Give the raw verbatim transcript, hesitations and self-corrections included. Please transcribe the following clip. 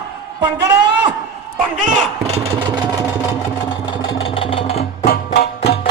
Bhangra, bhangra.